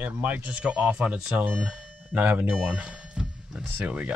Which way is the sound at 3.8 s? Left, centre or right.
Right.